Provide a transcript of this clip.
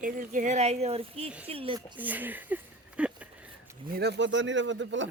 এদেরকে হেরাই দেওয়ার কি চিল্লা চিল্লি। নিরাপদ নিরাপদ।